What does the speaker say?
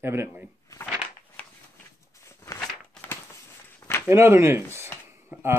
Evidently. In other news,